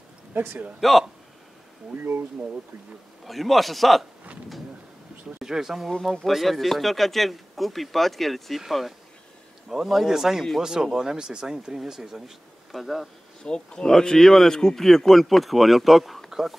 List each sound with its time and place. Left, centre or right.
0.7 s speech: centre
3.3 s speech: centre
5.4 s speech: centre
13.4 s speech: left; by 16.3 s centre
16.3 s a sound: centre